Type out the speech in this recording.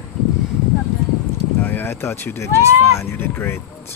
Oh yeah, I thought you did just fine. You did great.